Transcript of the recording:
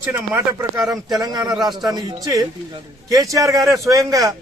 ఇచ్చిన మాట ప్రకారం తెలంగాణ రాష్ట్రాన్ని ఇచ్చి కేసీఆర్ గారే స్వయంగా.